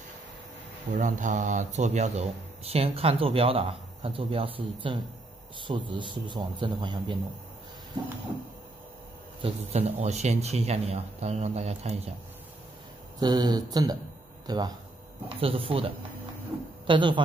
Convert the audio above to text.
我让它坐标轴，先看坐标的啊，看坐标是正，数值是不是往正的方向变动？这是正的，我先清一下脸啊，当然让大家看一下，这是正的，对吧？这是负的，在这个方。